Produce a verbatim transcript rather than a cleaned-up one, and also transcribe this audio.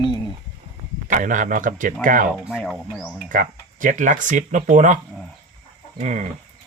นี่นี่ ไก่นะครับเนาะกับเจ็ดเก้า ไม่เอาไม่เอาเลย กับเจ็ดหลักสิบเนาะปูเนาะ เออ อืม